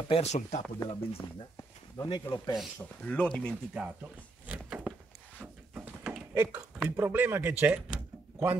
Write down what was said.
Perso il tappo della benzina, non è che l'ho perso, l'ho dimenticato. Ecco, il problema che c'è quando